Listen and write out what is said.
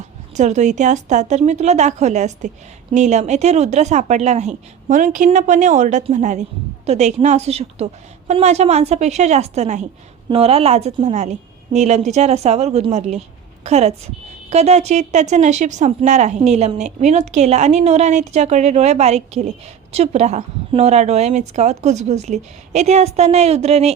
जर तो इथे असता तर मी तुला दाखवले असते. नीलम येथे रुद्र सापडला नाही म्हणून खिन्नपणे ओरडत म्हणाली. तो देखणा असू शकतो, पण माझ्या माणसापेक्षा जास्त नाही, नोरा लाजत म्हणाली. नीलम तिच्या रसावर गुदमरली. खरंच, कदाचित त्याचे नशीब संपणार आहे, नीलमने विनोद केला आणि नोराने तिच्याकडे डोळे बारीक केले. चुप रहा, नोरा डोळे मिचकावत कुजबुजली. येथे असताना रुद्रने.